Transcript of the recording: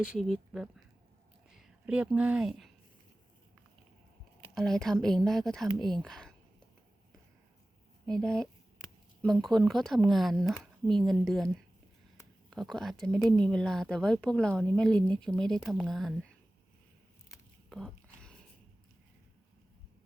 ชีวิตแบบ เรียบง่าย อะไรทำเองได้ก็ทำเองค่ะ ไม่ได้ บางคนเขาทำงานเนาะมีเงินเดือน เขาก็อาจจะไม่ได้มีเวลา แต่ว่าพวกเรานี่แม่ลินนี่คือไม่ได้ทำงาน ก็